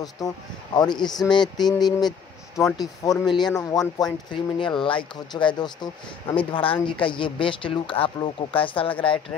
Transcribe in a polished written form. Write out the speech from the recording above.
दोस्तों। और इसमें 3 दिन में 24 million 1.3 million like हो चुका है दोस्तों। अमित भड़ाना जी का ये बेस्ट लुक आप लोगों को कैसा लग रहा है?